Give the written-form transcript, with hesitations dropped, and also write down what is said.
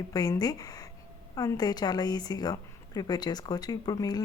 అయిపోయింది. అంతే, చాలా ఈజీగా ప్రిపేర్ చేసుకోవచ్చు. ఇప్పుడు మిగిలిన.